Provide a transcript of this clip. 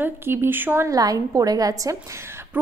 কি ভীষণ লাইন পড়ে গেছে।